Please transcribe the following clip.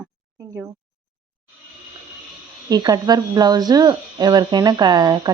Thank you. ఈ cut work blouse ఎవరికైనా.